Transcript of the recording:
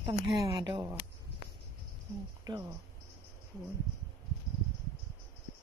ตั้งห้าดอก หกดอก พู้น